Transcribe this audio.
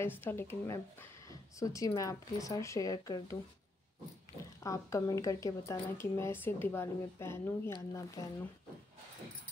था, लेकिन मैं सोची मैं आपके साथ शेयर कर दूँ। आप कमेंट करके बताना कि मैं इसे दिवाली में पहनूँ या ना पहनूँ।